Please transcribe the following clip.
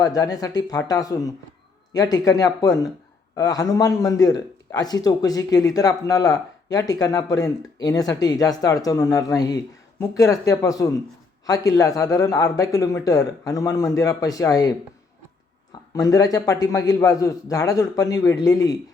जाण्यासाठी फाटा असून या ठिकाणी आपण हनुमान मंदिर अशी चौकशी केली तर आपणाला या ठिकाणापर्यंत येण्यासाठी जास्त अडचण होणार नाही. मुख्य रस्त्यापासून हा किल्ला साधारण अर्धा किलोमीटर हनुमान मंदिरापाशी आहे. मंदिराच्या पाठीमागील बाजूस झाडाझुडपांनी वेढलेली.